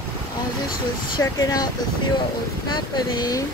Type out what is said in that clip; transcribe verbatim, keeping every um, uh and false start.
I just was checking out to see what was happening.